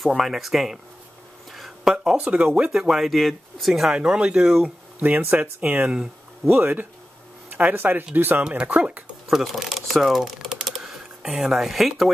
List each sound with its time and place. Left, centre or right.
0.0 s speech: centre
1.5 s a sound: centre
2.2 s speech: centre
2.7 s speech: centre
3.9 s speech: centre
5.0 s speech: right
8.5 s speech: right
9.3 s speech: centre